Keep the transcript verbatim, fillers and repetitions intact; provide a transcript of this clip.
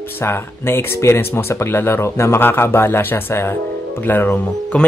Sa na-experience mo sa paglalaro na makakaabala siya sa paglalaro mo. Kung may